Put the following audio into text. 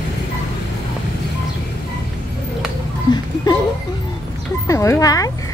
Ủi khoái.